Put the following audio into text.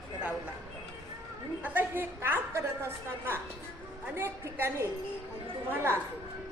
करावं लागतं. आता हे काम करत असताना अनेक ठिकाणी तुम्हाला.